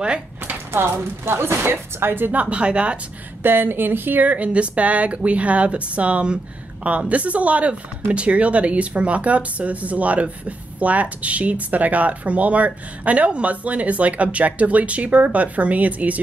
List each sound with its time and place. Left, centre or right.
0.7 s speech: right
2.4 s speech: right
3.4 s speech: right
4.3 s speech: right